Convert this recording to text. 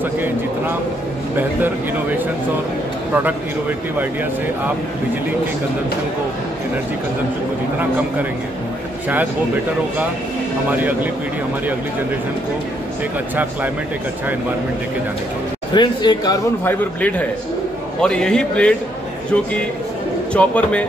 सके जितना बेहतर इनोवेशंस और product innovative idea से आप बिजली के कंजम्पशन को, एनर्जी कंजम्पशन को जितना कम करेंगे, शायद वो बेटर होगा हमारी अगली पीढ़ी, हमारी अगली जनरेशन को एक अच्छा क्लाइमेट, एक अच्छा एनवायरनमेंट लेके जाने के लिए। फ्रेंड्स, एक carbon fibre blade है और यही ब्लेड जो कि चॉपर में।